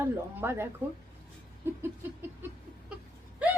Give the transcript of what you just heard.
লম্বা দেখো।